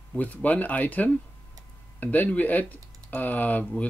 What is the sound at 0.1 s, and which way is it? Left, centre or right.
Speech, left.